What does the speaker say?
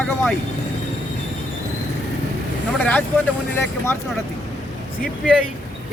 ഭാഗമായി നമ്മുടെ രാജ്ഭവന്റെ മുന്നിലേക്ക് മാർച്ച് നടത്തി. CPI.